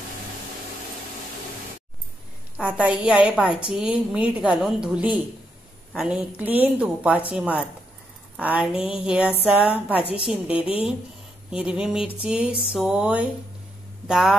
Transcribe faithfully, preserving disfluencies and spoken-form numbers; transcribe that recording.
आता ही हांवें भाजी मीठ घालून धुली आनी क्लीन धुवपाची मात. आनी हे आसा भाजी शिनलेली, हिरवी मिरची, सोय, दाळ.